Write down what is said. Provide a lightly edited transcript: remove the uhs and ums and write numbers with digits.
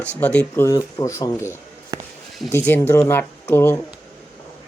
মার্ক্সবাদী প্রয়োগ প্রসঙ্গে দ্বিজেন্দ্র নাট্য।